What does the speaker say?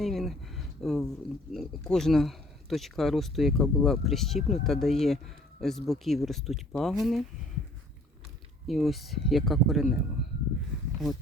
Він, кожна точка росту, яка була прищіпнута, дає з боків ростуть пагони. І ось яка коренева. От.